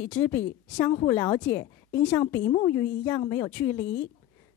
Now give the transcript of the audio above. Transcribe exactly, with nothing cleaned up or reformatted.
知彼，相互了解，应像比目鱼一样没有距离。